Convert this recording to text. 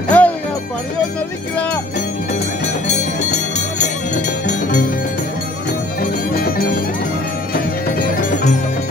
Elga Pariona Licra.